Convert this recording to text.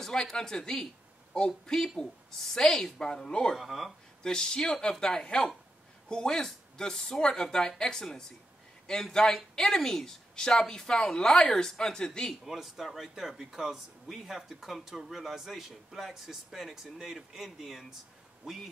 Like unto thee, O people saved by the Lord, the shield of thy help, who is the sword of thy excellency, and thine enemies shall be found liars unto thee. I want to stop right there because we have to come to a realization. Blacks, Hispanics, and Native Indians, we